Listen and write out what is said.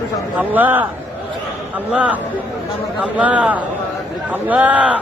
আল্লাহ আল্লাহ আল্লাহ আল্লাহ।